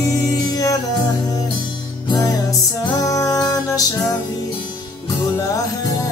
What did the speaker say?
अदा है, नया सा नशा भी घुला है।